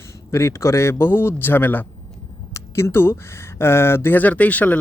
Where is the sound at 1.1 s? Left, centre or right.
Left.